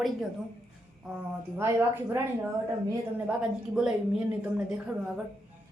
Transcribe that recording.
પડી ગયો હતો. તે વાયુ આખી ભરાણી ને હવે મેં તમને બાકાજીકી બોલાવી, મેં નહીં તમને દેખાડું આગળ.